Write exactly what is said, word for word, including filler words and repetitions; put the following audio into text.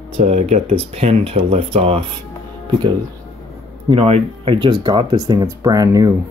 to get this pin to lift off, because, you know, I, I just got this thing, it's brand new.